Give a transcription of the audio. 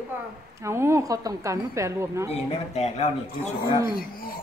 เอ้า เขาต้องการมาแปรรูปเนาะ นี่เห็นไหมมันแตกแล้วนี่คือสุกแล้ว